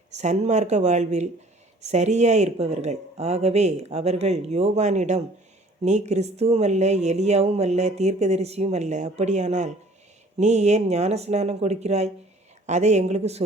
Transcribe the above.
சன்மார்க்க வாழ்வில் சரியாயிருப்பவர்கள். ஆகவே அவர்கள் யோவானிடம், நீ கிறிஸ்துவும் அல்ல, எலியாவும் அல்ல, தீர்க்கதரிசியும் அல்ல, அப்படியானால் நீ ஏன் ஞானஸ்நானம் கொடுக்கிறாய்? அதை எங்களுக்கு.